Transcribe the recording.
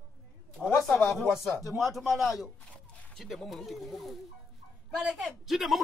Owasa bakuwasa. Temwatumalayo. Kiddemu omulundi gumu. Baleke. Kiddemu.